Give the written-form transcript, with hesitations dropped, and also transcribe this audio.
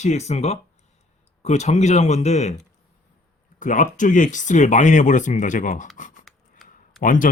HX인가? 그 전기 자전거인데 그 앞쪽에 기스를 많이 내버렸습니다. 제가 완전.